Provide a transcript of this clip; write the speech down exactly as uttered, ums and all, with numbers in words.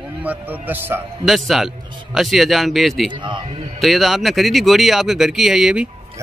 उम्र तो दस साल। दस साल, अस्सी हजार में बेच दी। हाँ। तो ये तो आपने खरीदी घोड़ी आपके घर की है ये भी?